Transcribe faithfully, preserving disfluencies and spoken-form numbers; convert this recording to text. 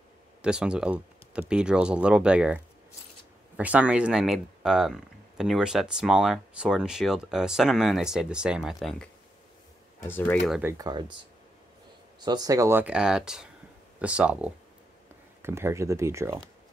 This one's a, the Beedrill's a little bigger. For some reason, they made um, the newer sets smaller. Sword and Shield. Uh, Sun and Moon, they stayed the same, I think, as the regular big cards. So let's take a look at the Sobble compared to the Beedrill.